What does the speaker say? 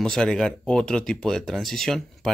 Vamos a agregar otro tipo de transición.